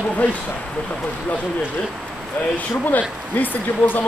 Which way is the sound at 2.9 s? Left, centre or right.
Left.